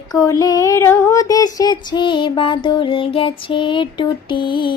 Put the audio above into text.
কোলে রোদ এসেছে, বাদল গেছে টুটি।